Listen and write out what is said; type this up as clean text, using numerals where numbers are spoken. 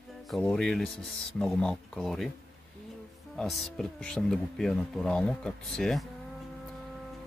Калории или с много малко калории. Аз предпочитам да го пия натурално, както си е.